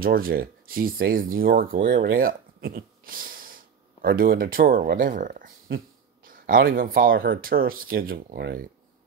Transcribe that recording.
Georgia. She stays in New York or wherever the hell. Or doing a tour, whatever. I don't even follow her tour schedule, right?